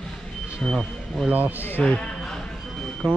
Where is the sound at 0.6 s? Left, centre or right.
Centre.